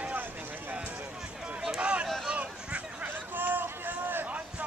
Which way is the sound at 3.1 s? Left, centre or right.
Right.